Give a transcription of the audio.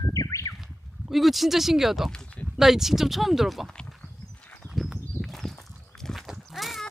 이거 진짜 신기하다. 그치? 나 이 직접 처음 들어봐.